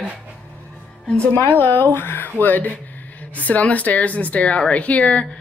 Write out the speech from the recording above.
And so Milo would sit on the stairs and stare out right here.